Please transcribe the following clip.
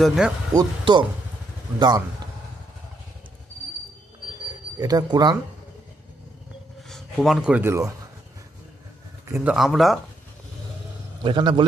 জন্য উত্তম দান। এটা কোরআন প্রমাণ করে দিল। কিন্তু আমরা এখানে বলে।